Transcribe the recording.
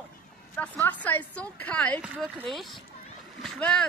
Das Wasser ist so kalt, wirklich. Ich schwöre.